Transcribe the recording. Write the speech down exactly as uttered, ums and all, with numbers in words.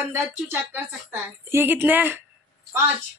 बंदा अच्छू चेक कर सकता है। ये कितने हैं? पाँच।